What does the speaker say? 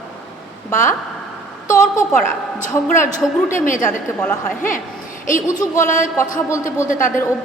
বা তর্ক করা, ঝগড়ুটে মেয়ে যাদেরকে বলা হয়। হ্যাঁ, এই উঁচু গলায় কথা বলতে বলতে তাদের।